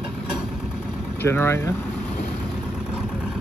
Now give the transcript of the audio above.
Generator.